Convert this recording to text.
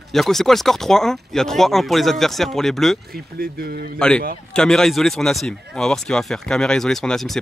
Il y a quoi, c'est quoi le score? 3-1? Il y a 3-1 pour les adversaires, pour les bleus. Triplé de Neymar. Allez, caméra isolée sur Nassim. On va voir ce qu'il va faire. Caméra isolée sur Nassim, c'est